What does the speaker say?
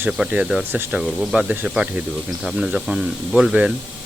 পাঠিয়ে দেওয়ার চেষ্টা করব বা দেশে পাঠিয়ে দেবো। কিন্তু আপনি যখন বলবেন।